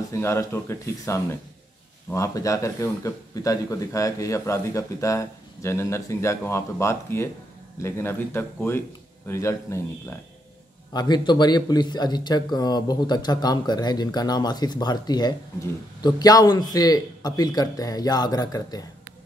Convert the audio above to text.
सिंगारा store के ठीक सामने, वहाँ पे जा कर के उनके पिताजी को दिखाया कि ये अपराधी का पिता है। जैनेन्द्र सिंह जाके वहाँ पे बात किए, लेकिन अभी तक कोई रिजल्ट नहीं निकला है। अभी तो वरीय पुलिस अधीक्षक बहुत अच्छा काम कर रहे हैं, जिनका नाम आशीष भारती है जी। तो क्या उनसे अपील करते हैं या आग्रह करते हैं?